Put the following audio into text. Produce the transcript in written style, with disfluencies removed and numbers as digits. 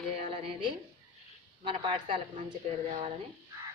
చేయాలనేది, మన పాఠశాలకు మంచి పేరు తేవాలని.